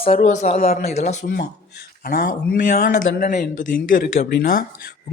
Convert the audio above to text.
சர்வ சாதாரண, இதெல்லாம் சும்மா. ஆனால் உண்மையான தண்டனை என்பது எங்கே இருக்குது அப்படின்னா,